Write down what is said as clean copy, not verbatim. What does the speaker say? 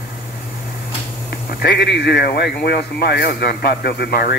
Well, take it easy there, Wagon Wheel. Somebody else done popped up in my radio.